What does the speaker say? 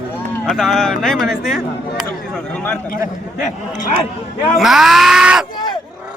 आता नाही म्हणायचं नाही, 34,000 मारतात. मार.